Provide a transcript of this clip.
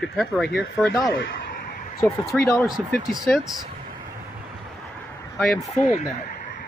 Pepper right here for $1. So for $3.50, I am full now.